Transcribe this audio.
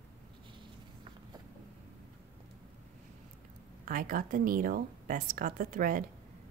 I got the needle, Bess got the thread.